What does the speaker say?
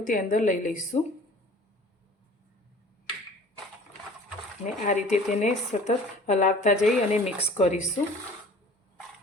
તે અંદર લઈ લઈશું અને આ રીતે તેને સતત હલાવતા જઈ અને મિક્સ કરીશું.